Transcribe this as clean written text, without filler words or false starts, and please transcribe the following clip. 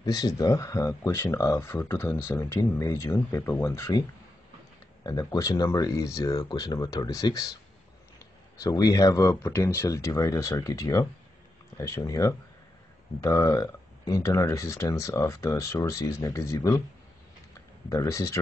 This is the question of 2017 May June paper 13, and the question number is question number 36. So we have a potential divider circuit here, as shown here. The internal resistance of the source is negligible. The resistor